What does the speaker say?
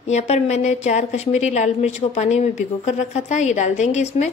यहाँ पर मैंने 4 कश्मीरी लाल मिर्च को पानी में भिगो कर रखा था, ये डाल देंगे इसमें।